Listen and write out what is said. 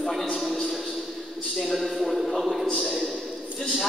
Finance ministers would stand up before the public and say, this